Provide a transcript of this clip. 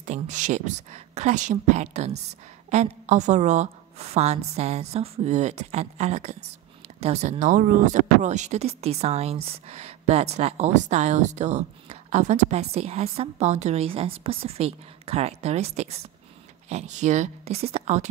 Shapes, clashing patterns, and overall fun sense of weird and elegance. There was a no rules approach to these designs, but like all styles though, Avant Basic has some boundaries and specific characteristics. And here, this is the ultimate.